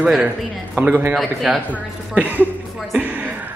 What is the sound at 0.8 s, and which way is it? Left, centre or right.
A man's voice, right.